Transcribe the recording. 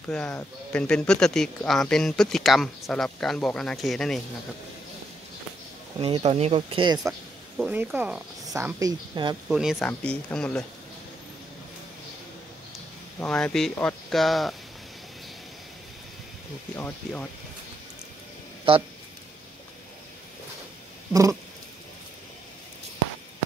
เพื่อเป็นพฤติกรรมสำหรับการบอกอาณาเขตนั่นเองนะครับ นี้ตอนนี้ก็แค่สักพวกนี้ก็3 ปีนะครับพวกนี้3 ปีทั้งหมดเลย ว่าไงพี่ออสก็ ดูพี่ออส ตัด